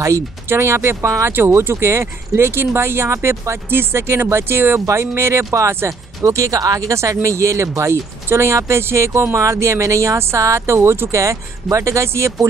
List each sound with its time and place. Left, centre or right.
0.5 s speech: right
7.0 s speech: right